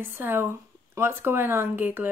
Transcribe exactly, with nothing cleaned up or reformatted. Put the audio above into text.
So, what's going on, gigglers?